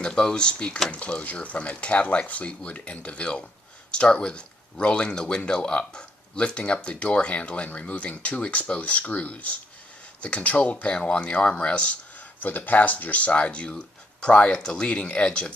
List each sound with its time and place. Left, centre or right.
0.0 s speech: centre
12.4 s speech: left; by 15.5 s centre